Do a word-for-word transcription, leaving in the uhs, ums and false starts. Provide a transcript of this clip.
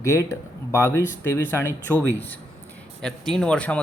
Gate बावीस, तेवीस आणि चोवीस या तीन वर्षामध्ये.